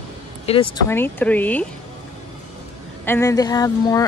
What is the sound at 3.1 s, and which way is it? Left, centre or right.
Speech, centre.